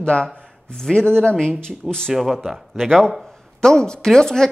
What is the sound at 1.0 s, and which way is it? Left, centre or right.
Speech, left.